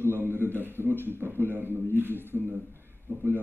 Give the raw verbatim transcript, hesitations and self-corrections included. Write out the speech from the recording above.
Главный редактор очень популярного, единственного популярного.